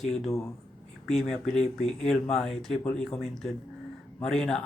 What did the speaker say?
Salcedo, Epimia Felipe, Elma, Triple E commented, Marina.